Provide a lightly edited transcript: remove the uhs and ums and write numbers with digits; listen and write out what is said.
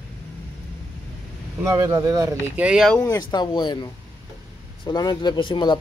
Una verdadera reliquia. Y aún está bueno. Solamente le pusimos la